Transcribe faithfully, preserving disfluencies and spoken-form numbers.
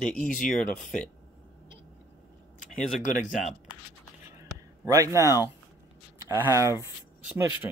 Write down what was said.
The easier to fit. Here's a good example. Right now, I have Smith strings.